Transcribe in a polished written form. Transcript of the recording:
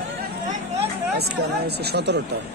আজকে আনা হয়েছে 17টা।